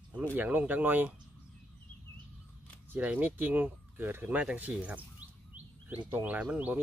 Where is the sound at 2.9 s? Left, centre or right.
Right.